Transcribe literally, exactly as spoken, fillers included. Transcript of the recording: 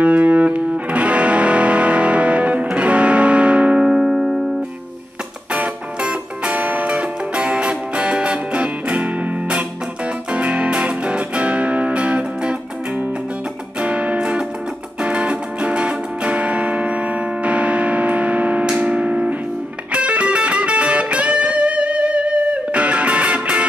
(no speech)